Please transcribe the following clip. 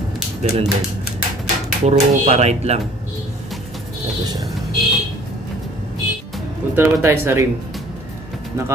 Ganun din. Puro pa-right lang. Ito siya. Punta naman tayo sa rim. Naka